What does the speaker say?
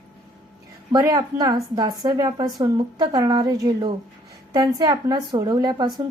बरे, आपणास दास्यापासून मुक्त करणारे जे लोक, त्यांचे आपणास सोडवल्यापासून.